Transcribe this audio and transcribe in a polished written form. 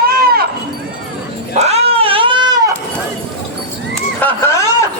ఆ! ఆ! ఆహా!